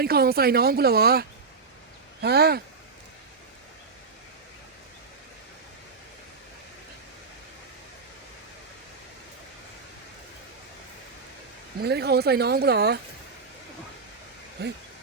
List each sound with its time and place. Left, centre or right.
0.0 s speech: right
11.8 s speech: right
14.6 s speech: right